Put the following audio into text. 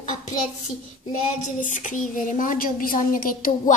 Apprezzi leggere e scrivere, ma oggi ho bisogno che tu guardi.